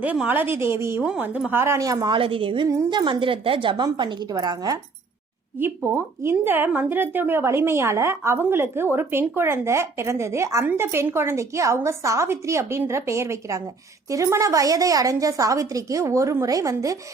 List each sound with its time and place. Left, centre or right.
0.0 s a woman's voice: centre; by 2.0 s right
2.0 s a woman's voice: right
4.3 s a woman's voice: right
5.5 s a woman's voice: right